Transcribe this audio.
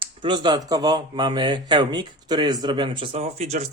Plus dodatkowo mamy hełmik, który jest zrobiony przez OFO Figures.